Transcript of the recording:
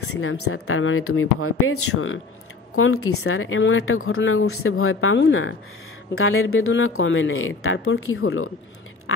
ছিলাম স্যার। তার মানে তুমি ভয় পেয়েছো? কোন কি স্যার, এমন একটা ঘটনা ঘটছে, ভয় পামু না? গালের বেদনা কমে নেয়। তারপর কি হলো?